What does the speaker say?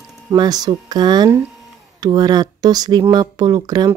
Masukkan 250 gram.